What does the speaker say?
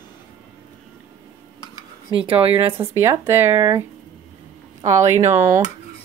Meeko, you're not supposed to be up there. Ollie, no.